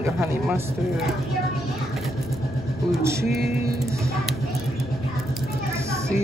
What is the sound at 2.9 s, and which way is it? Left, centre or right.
Speech, centre.